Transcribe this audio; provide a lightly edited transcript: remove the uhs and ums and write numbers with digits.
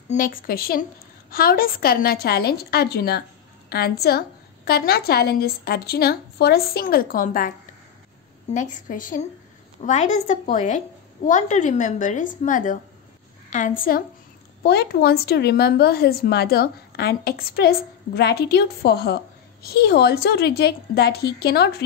Next question, how does Karna challenge Arjuna? Answer, Karna challenges Arjuna for a single combat. Next question, why does the poet want to remember his mother? Answer, poet wants to remember his mother and express gratitude for her. He also rejects that he cannot